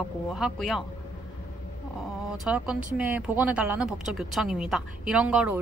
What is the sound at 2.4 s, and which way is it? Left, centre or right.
Speech, centre.